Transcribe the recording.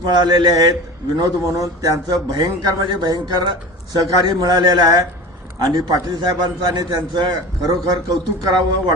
मिळालेले आहेत विनोद म्हणून, त्यांचं भयंकर म्हणजे भयंकर सहकार्य मिळालेलं आहे आणि पाटील साहेबांचं आणि त्यांचं खरोखर कौतुक करावं.